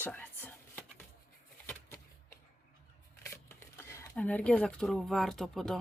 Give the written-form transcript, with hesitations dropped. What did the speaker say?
Strzelec. Energia, za którą warto podążać.